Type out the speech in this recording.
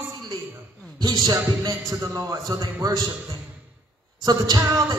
As he live, he shall be lent to the Lord. So they worshiped there. So the child that